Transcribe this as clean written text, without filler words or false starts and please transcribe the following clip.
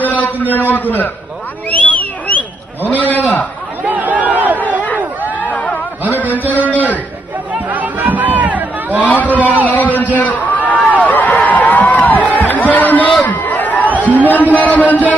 అవుతుందేమో అనుకున్నారు, అవునా కదా? కానీ పెంచారండి, వాటర్ బాటిల్ ధర పెంచారు, పెంచారండి, సిమెంట్ ధర పెంచారు.